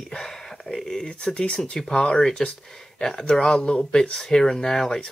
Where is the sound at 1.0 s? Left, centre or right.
Left.